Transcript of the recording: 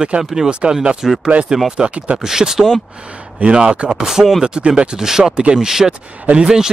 The company was kind enough to replace them after I kicked up a shitstorm. You know, I performed, I took them back to the shop, they gave me shit, and eventually